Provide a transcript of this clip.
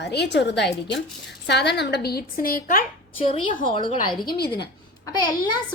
വളരെ ചെറുതായിരിക്കും. സാധാരണ നമ്മുടെ ബീഡ്സിനേക്കാൾ ചെറിയ ഹോളുകളായിരിക്കും ഇതിന്. അപ്പോൾ എല്ലാ